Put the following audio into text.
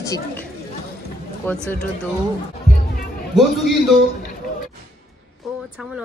ཅིག་འགོ་བཙུགས་འགྲོ་འདུག། འགོ་བཙུགས་ཀྱིན་འདུག། ཨོ་ཚང་མ་ལ།